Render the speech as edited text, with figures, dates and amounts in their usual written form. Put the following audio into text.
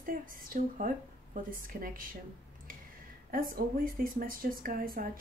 There still hope for this connection? As always, these messages, guys, are